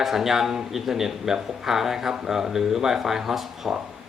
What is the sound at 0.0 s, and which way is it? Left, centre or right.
Speech, centre.